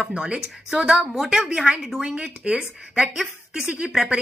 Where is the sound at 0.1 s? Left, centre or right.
Right.